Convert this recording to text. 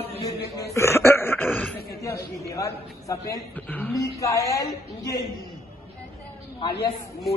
Le secrétaire général s'appelle Michael Ngengi, alias.